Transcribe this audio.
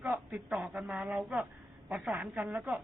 ก็ติดต่อกันมาเราก็ประสานกันแล้วก็